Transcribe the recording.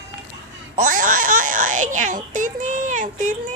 โอ๊ย โอ๊ย โอ๊ย โอ๊ย หยังติดนี่ หยังติดน